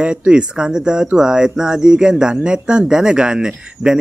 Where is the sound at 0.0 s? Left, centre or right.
Centre.